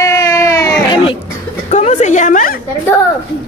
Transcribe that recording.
Emi, ¿cómo se llama?